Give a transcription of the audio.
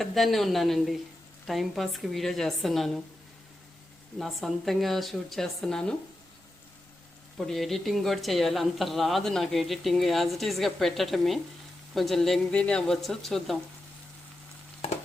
పెద్దాన్నే ఉన్నానండి, టైంపాస్కి వీడియో చేస్తున్నాను, నా సొంతంగా షూట్ చేస్తున్నాను. ఇప్పుడు ఎడిటింగ్ కూడా చేయాలి, అంత రాదు నాకు editing, as it ఈస్గా పెట్టడమే. కొంచెం లెంగ్దీనే అవ్వచ్చు, చూద్దాం.